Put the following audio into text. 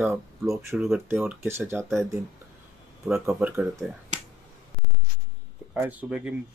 Blog शुरू करते हैं और कैसे जाता है दिन पूरा कवर करते हैं। तो आज सुबह की।